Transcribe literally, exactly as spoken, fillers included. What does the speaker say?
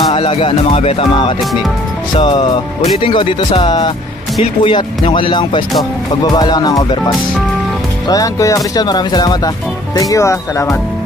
Alaga ng mga beta mga kateknik. So ulitin ko dito sa Gil Puyat yung kanilang pwesto, pagbaba lang ng overpass. So ayan Kuya Christian, maraming salamat ha. Thank you ha, salamat.